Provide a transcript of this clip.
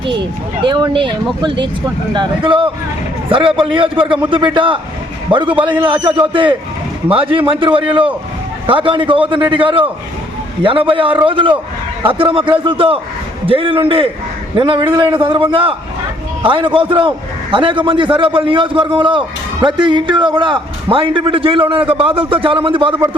దేవుణ్ణి మొక్కులు తీర్చుకుంటున్నారు. సర్వేపల్లి నియోజకవర్గ ముద్దుబిడ్డ, బడుగు బలహీన ఆశాజ్యోతి, మాజీ మంత్రివర్యులు కాకాణి గోవర్ధన్ రెడ్డి గారు 86 రోజులు అక్రమ కేసులతో జైలు నుండి నిన్న విడుదలైన సందర్భంగా ఆయన కోసం అనేక మంది సర్వేపల్లి నియోజకవర్గంలో ప్రతి ఇంటిలో కూడా మా ఇంటి బిడ్డ జైల్లో ఉన్న బాధలతో చాలా మంది బాధపడుతున్నారు.